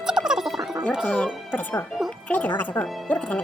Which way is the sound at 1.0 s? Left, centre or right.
Centre.